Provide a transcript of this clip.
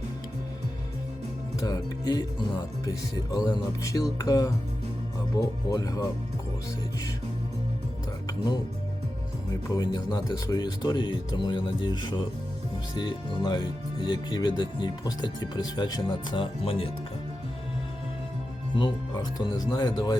Так, і надписи: Олена Пчілка або Ольга Косич. Так, ну, ми повинні знати свою історію, і тому я надію, що всі знають, якій видатній постаті присвячена ця монетка. Ну, а хто не знає, давайте.